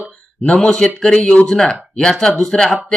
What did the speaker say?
नमो शेतकरी योजना याचा दुसऱ्या हप्त्या.